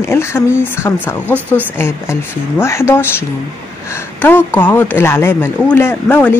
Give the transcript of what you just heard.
الخميس 5 أغسطس آب 2021. توقعات العلامة الأولى مواليد.